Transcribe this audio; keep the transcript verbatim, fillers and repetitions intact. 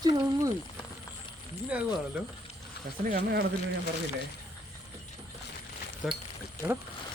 സീനാകുവാണല്ലോ. ബസ്സിന് കണ്ണ് കാണത്തില്ല, ഞാൻ പറഞ്ഞില്ലേ? എടാ.